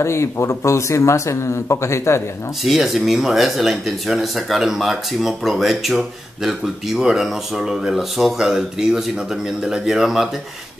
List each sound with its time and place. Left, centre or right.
0.0 s speech: left
2.6 s speech: centre
7.0 s speech: centre